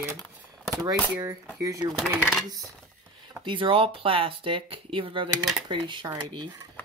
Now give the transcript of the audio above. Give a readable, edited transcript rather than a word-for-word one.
So right here, here's your wings. These are all plastic, even though they look pretty shiny.